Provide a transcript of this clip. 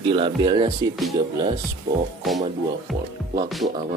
Di labelnya sih 13,2 volt. Waktu awal.